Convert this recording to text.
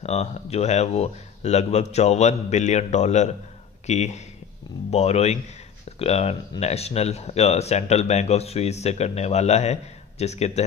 जो है वो लगभग 54 बिलियन डॉलर की borrowing national central bank of Swiss से करने वाला है, जिसके तहत।